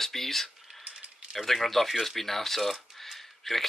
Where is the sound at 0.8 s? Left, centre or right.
Centre.